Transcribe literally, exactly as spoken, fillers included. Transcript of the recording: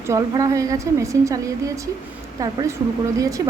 জল ভরা হয়ে গেছে, মেশিন চালিয়ে দিয়েছি, তারপরে শুরু করে দিয়েছি।